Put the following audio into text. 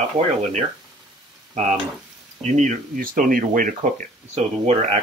Oil in there. You still need a way to cook it. So the water